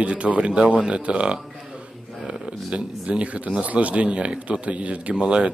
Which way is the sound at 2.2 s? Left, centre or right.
Right.